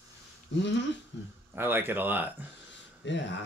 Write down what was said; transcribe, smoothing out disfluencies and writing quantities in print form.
Mm-hmm. I like it a lot. Yeah.